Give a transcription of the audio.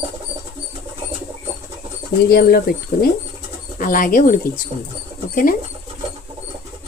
మీడియంలో పెట్టుకుని అలాగే ఉడికించుకుందాం. ఓకేనా?